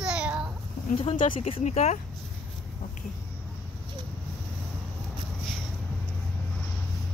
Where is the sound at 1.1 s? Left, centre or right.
Left.